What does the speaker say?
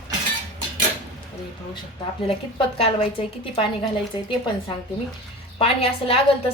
तर हे पाहू शकता, आपल्याला कितपत कालवायचं आहे, किती पाणी घालायचं आहे ते पण सांगते मी. पाणी असं लागल.